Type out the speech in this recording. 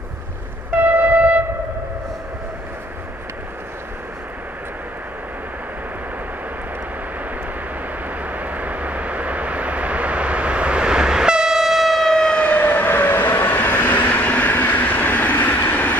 (no speech)